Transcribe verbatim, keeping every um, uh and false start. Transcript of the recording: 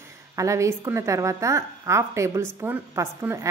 అలా వేసుకున్న తర్వాత half table spoon పసుపును.